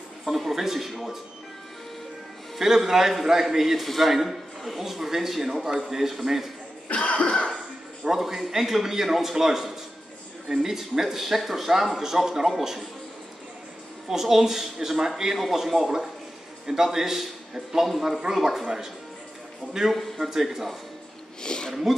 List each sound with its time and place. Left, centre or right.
0.2 s a man's voice: centre
2.6 s a man's voice: centre
6.9 s cough: left
8.0 s speech: centre
14.0 s a man's voice: centre
19.9 s speech: centre
20.2 s speech: centre
21.4 s speech: centre